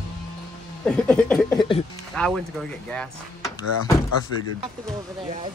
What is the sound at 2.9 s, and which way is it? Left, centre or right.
Speech, centre.